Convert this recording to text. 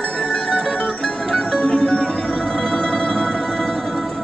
(no speech)